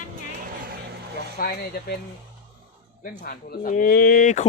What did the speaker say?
กล่องไฟนี่จะเป็นเล่นผ่านโทรศัพท์ Ib.